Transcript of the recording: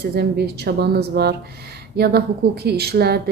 Sizin bir çabanız var ya da hukuki işlerde.